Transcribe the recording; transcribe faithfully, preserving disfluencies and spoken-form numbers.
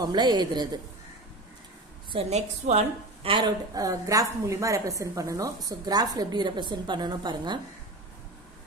ஃபார்ம்ல எழுதுறது. So next one arrow graph மூலியமா ரெப்ரசன்ட் பண்ணணும். ஸோ கிராஃப்ல எப்படி ரெப்ரசன்ட் பண்ணணும் பாருங்க.